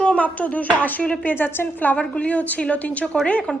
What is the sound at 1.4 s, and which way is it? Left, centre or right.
Speech, left.